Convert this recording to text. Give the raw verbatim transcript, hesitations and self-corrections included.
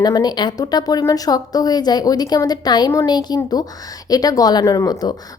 না, মানে এতটা পরিমাণ শক্ত হয়ে যায়, ওইদিকে আমাদের টাইমও নেই কিন্তু এটা গলানোর মতো।